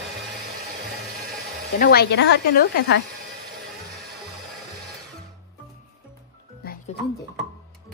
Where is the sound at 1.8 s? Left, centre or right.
Left.